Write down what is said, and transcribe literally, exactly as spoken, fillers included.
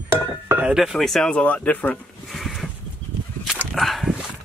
Yeah, it definitely sounds a lot different.